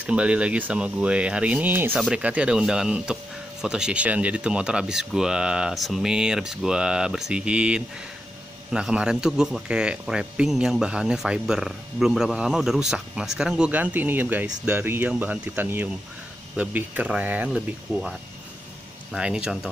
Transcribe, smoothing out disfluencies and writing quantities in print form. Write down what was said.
Kembali lagi sama gue. Hari ini Sabrekati ada undangan untuk photo session. Jadi tuh motor habis gue semir, habis gue bersihin. Nah kemarin tuh gue pakai wrapping yang bahannya fiber. Belum berapa lama udah rusak. Nah sekarang gue ganti nih ya guys, dari yang bahan titanium. Lebih keren, lebih kuat. Nah ini contoh.